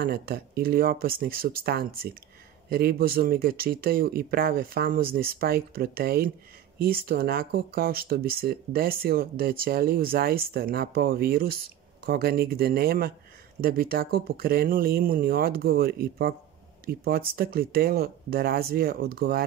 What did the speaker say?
Ili opasnih supstanci. Ribozomi ga čitaju i prave famozni spike protein, isto onako kao što bi se desilo da je ćeliju zaista napao virus, koga nigde nema, da bi tako pokrenuli imuni odgovor i podstakli telo da razvija odgovarajuće.